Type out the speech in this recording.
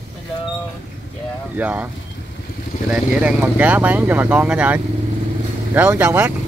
Hello, chào. Dạ. Thì này anh Nghĩa đang bằng cá bán cho bà con cả nhà ơi. Dạ con chào bác.